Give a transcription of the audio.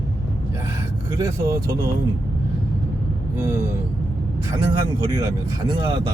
야, 그래서 저는 가능한 거리라면, 가능하다.